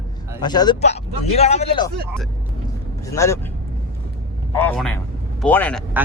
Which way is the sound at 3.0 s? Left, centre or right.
Centre.